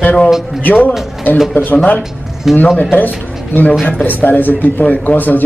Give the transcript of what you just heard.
Pero yo, en lo personal, no me presto, ni me voy a prestar a ese tipo de cosas.